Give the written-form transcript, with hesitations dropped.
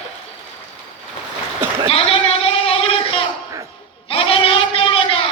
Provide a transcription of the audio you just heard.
माझ्या नादाला लागू नका, माझा नाद करू नका.